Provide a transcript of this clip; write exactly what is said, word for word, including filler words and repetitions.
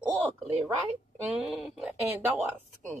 Ugly, right? Mm-hmm. And dark skin.